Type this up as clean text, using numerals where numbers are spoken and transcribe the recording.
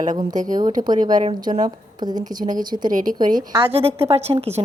ঘুম থেকে উঠে পরিবারের জন্য প্রতিদিন কিছু না কিছু তো রেডি করি। আজও দেখতে পাচ্ছেন কিছু।